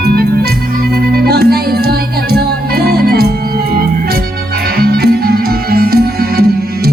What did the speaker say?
ลองได้ซอยกันลองเด้อจ้ะ